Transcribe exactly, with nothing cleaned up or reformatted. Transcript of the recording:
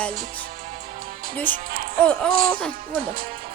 Geldik. Düş. O, o, heh, vurdum.